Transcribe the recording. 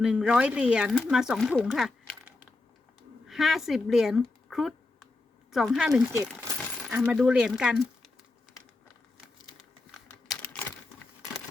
100เหรียญมา2ถุงค่ะ50เหรียญครุฑ2517อ่ะมาดูเหรียญกัน